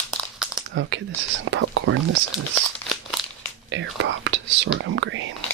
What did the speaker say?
Okay, this isn't popcorn, this is air popped sorghum grain.